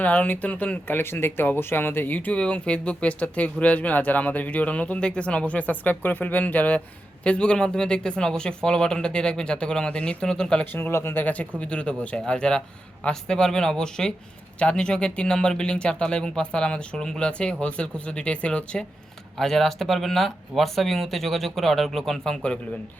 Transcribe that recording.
আরও নিত্য নতুন কালেকশন দেখতে অবশ্যই আমাদের ইউটিউব এবং ফেসবুক পেজটা থেকে ঘুরে আসবেন। আর যারা আমাদের ভিডিওটা নতুন দেখতেছেন, অবশ্যই সাবস্ক্রাইব করে ফেলবেন। যারা ফেসবুকের মাধ্যমে দেখতেছেন, অবশ্যই ফলো বাটনটা দিয়ে রাখবেন, যাতে করে আমাদের নিত্য নতুন কালেকশনগুলো আপনাদের কাছে খুবই দ্রুত পৌঁছায়। আর যারা আসতে পারবেন, অবশ্যই চাঁদনি চকের 3 নম্বর বিল্ডিং, চারতলা এবং পাঁচতলা আমাদের শোরুমগুলো আছে। হোলসেল খুচরো দুইটাই সেল হচ্ছে। আর যারা আসতে পারবেন না, হোয়াটসঅ্যাপ ইমোতে যোগাযোগ করে অর্ডারগুলো কনফার্ম করে ফেলবেন।